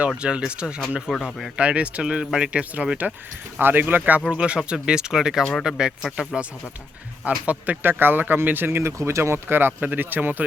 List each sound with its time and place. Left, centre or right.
0.2 s speech: centre
3.6 s speech: right
4.3 s speech: centre
7.3 s speech: right